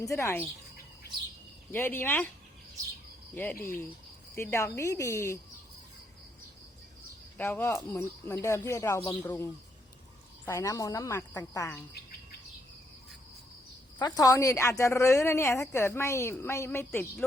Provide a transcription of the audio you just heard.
ซะหน่อย เยอะดีไหม เยอะดี ติดดอกดีดี เราก็เหมือนเดิมที่เราบำรุง ใส่น้ำมงน้ำหมักต่างๆ ฟักทองนี่อาจจะรื้อนะเนี่ย ถ้าเกิดไม่ติด